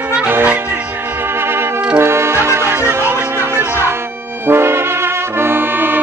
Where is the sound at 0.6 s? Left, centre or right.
Right.